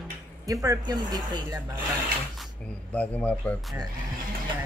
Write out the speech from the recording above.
Yung perfume di free lang ba? Bago. Bago mga perfume. Yan.